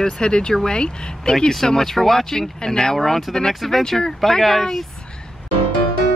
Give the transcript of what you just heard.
Headed your way. Thank you so much for watching, and now we're on to the next adventure. Bye, guys.